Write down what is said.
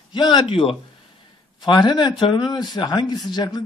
Ya diyor, Fahrenheit termometresi hangi sıcaklık